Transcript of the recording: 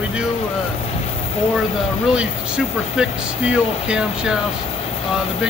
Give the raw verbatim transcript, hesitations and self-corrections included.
We do uh, for the really super thick steel camshafts, uh, the big